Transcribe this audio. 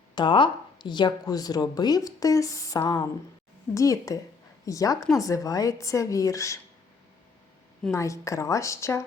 Та, яку зробив ти сам. Діти, як називається вірш? Найкраща.